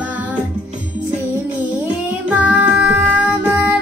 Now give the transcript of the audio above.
Sini.